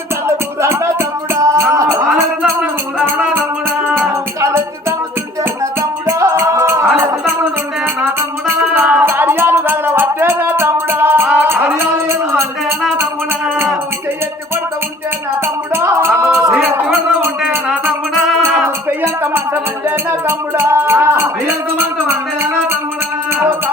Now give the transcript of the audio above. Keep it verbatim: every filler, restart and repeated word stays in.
తల్లుకురా నా తమ్ముడా. కాలెత్తి తన్నుతుంటే నా తమ్ముడా. నా కార్యాలు కదలబట్టే నా తమ్ముడా. చెయ్యెత్తి కొడత ఉంటే నా తమ్ముడా. నాకు పెయ్యంత మంట మండే నా తమ్ముడా. నా తమ్ముడా. ఓ.